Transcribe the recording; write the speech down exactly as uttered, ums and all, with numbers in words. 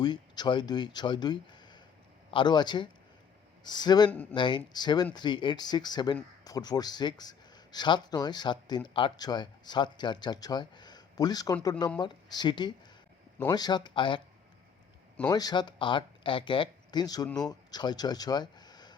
দুই ছয় দুই ছয় দুই। আরও আছে seven nine seven three eight six seven four four six, সাত নয় সাত তিন আট ছয় সাত চার চার ছয়। Police control number city নয় সাত এক নয় সাত আট এক এক তিন শূন্য ছয় ছয় ছয়।